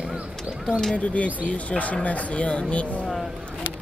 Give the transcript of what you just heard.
トンネルレース優勝しますように。